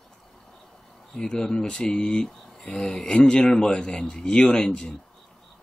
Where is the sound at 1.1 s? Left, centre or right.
Centre.